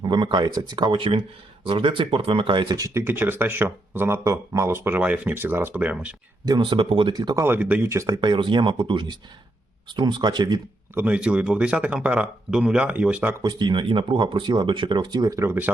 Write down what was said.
Вимикається. Цікаво, чи він завжди цей порт вимикається, чи тільки через те, що занадто мало споживає FNIRSI. Зараз подивимось. Дивно себе поводить LiitoKala, віддаючи з Type-A роз'єма потужність. Струм скаче від 1,2 ампера до нуля і ось так постійно. І напруга просіла до 4,3.